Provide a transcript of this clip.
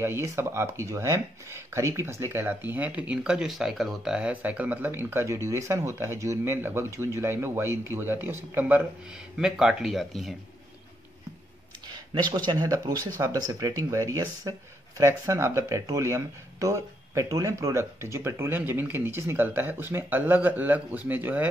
ये सब आपकी जो है खरीफ की फसलें कहलाती हैं। तो इनका जो साइकिल होता है, साइकिल मतलब इनका जो ड्यूरेशन होता है, जून में लगभग जून जुलाई में बुआई इनकी हो जाती है और सितंबर में काट ली जाती हैं। नेक्स्ट क्वेश्चन है the process of the separating various fraction of the petroleum. तो पेट्रोलियम प्रोडक्ट जो पेट्रोलियम जमीन के नीचे से निकलता है उसमें अलग अलग उसमें जो है।